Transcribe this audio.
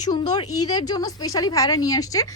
সুন্দর ঈদের জন্য স্পেশালি ভাইরা নিয়ে আসছে।